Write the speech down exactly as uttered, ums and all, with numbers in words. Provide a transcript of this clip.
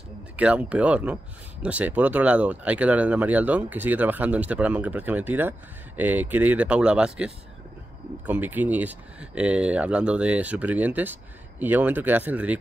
Queda aún peor, ¿no? No sé. Por otro lado, hay que hablar de Ana María Aldón, que sigue trabajando en este programa, aunque parezca mentira. Eh, quiere ir de Paula Vázquez, con bikinis, eh, hablando de supervivientes, y llega un momento que hace el ridículo.